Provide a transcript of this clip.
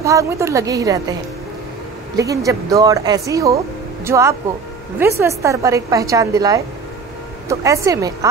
भाग में तो लगे ही रहते हैं, लेकिन जब दौड़ ऐसी हो जो आपको विश्व स्तर पर एक पहचान दिलाए, तो ऐसे में।